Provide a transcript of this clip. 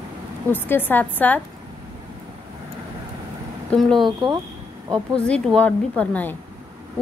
उसके साथ साथ तुम लोगों को ऑपोजिट वर्ड भी पढ़ना है।